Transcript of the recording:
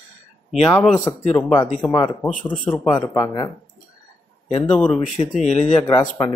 ஞாபக சக்தி ரொம்ப அதிகமாக இருக்கும், சுறுசுறுப்பாக இருப்பாங்க. எந்த ஒரு விஷயத்தையும் எளிதாக கிராஸ் பண்ணி.